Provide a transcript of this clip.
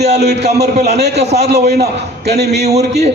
ఇటు కమ్మర్పల్లి అనేక సార్లు పోయినా, కానీ మీ ఊరికి